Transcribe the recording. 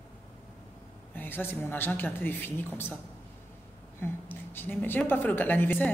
Et ça, c'est mon argent qui est en train de finir comme ça. Je n'ai même pas fait l'anniversaire.